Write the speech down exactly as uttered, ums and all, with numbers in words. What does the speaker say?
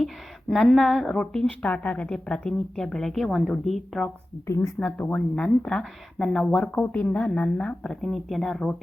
ನನ್ನ routine start ಆಗೋದೆ ಪ್ರತಿನಿತ್ಯ ಬೆಳಗ್ಗೆ ಒಂದು ಡಿಟಾಕ್ಸ್ ಡ್ರಿಂಕ್ಸ್ನ ತೊಗೊಂಡ ನಂತರ ನನ್ನ ವರ್ಕೌಟಿಂದ ನನ್ನ ಪ್ರತಿನಿತ್ಯದ ರೊಟೀನ್.